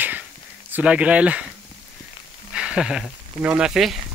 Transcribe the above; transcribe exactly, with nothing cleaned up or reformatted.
Sous la grêle. Combien on a fait?